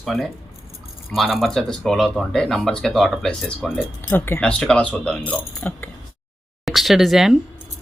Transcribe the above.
కొని మా నంబర్స్ అయితే స్క్రోల్ అవుతూ ఉంటే నంబర్స్కి అయితే ఆర్డర్ ప్లేస్ చేసుకోండి. నెక్స్ట్ కలర్స్ చూద్దాం ఇందులో. Okay, next design.